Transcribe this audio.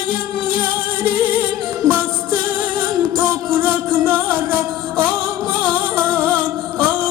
Yarim bastığın topraklara aman.